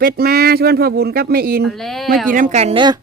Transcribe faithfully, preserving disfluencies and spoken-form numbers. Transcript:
เป็ดมาชวนพ่อบุญกับแม่อิน เอาแล้ว มากินน้ำกันเด้อ